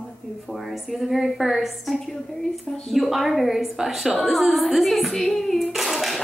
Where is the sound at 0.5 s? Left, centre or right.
Centre.